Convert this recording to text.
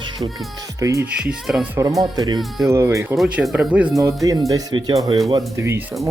Що тут стоїть 6 трансформаторів силових. Коротше, приблизно один десь витягує ватт 200.